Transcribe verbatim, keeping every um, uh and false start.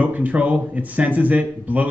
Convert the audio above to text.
Control. It senses it, blows.